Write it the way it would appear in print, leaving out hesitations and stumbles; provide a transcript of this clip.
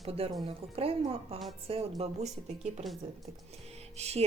Подарунок окремо, а це от бабусі такий презентик. Ще